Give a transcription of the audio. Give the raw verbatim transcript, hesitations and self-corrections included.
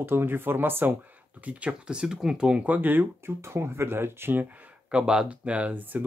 Faltando de informação do que, que tinha acontecido com o Tom, com a Gale, que o Tom, na verdade, tinha acabado, né, sendo